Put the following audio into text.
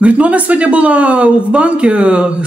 Говорит, ну она сегодня была в банке.